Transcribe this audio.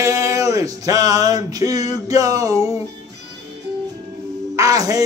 It's time to go. I hate.